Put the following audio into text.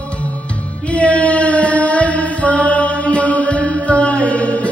远方有人在。